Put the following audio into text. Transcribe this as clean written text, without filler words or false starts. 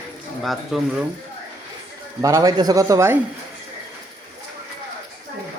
Bathroom room ভাড়া পাইতেছে কত ভাই?